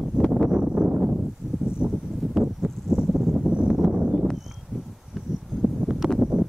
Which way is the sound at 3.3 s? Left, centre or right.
Right.